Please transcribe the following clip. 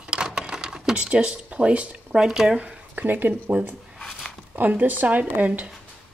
It's just placed right there, connected with on this side and.